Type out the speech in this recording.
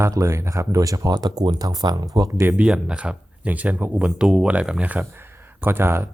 ากๆเลยนะครับ โดยเฉพาะตระกูลทางฝั่งพวก Debian นะครับ อย่างเช่นพวก Ubuntu อะไรแบบนี้ครับ ก็จะ